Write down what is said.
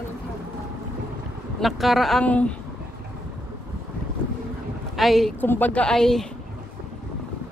Nakaraang ay kumbaga ay.